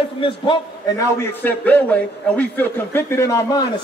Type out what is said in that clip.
From this book, and now we accept their way, and we feel convicted in our mind.